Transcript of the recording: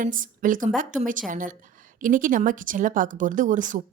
Friends, welcome back to my channel. இன்றைக்கி நம்ம கிச்சனில் பார்க்க போகிறது ஒரு.